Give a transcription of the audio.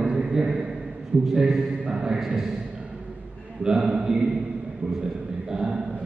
Ya, sukses tanpa ekses. Nah, itulah mungkin yang perlu saya sampaikan.